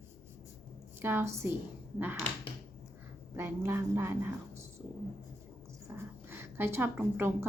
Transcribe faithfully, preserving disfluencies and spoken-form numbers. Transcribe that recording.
เก้าสี่นะคะ แปลงร่างได้นะคะหกศูนย์หกสามใครชอบตรงๆก็